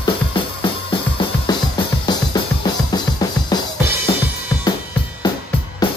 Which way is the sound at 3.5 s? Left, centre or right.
Centre.